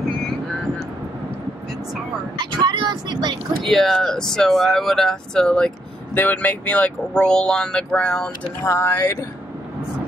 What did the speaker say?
Mm-hmm. It's hard. I tried to go to sleep, but I couldn't. Yeah, so I would have to, like, they would make me, like, roll on the ground and hide.